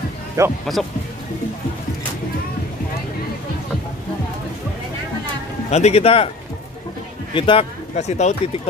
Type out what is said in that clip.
Yuk, masuk. Nanti kita kasih tahu titik.